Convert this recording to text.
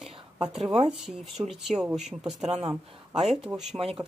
Отрывать, и все летело, в общем, по сторонам. А это, в общем, они как